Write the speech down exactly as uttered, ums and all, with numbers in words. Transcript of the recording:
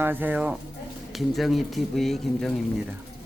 안녕하세요. 김정희 티비 김정희입니다.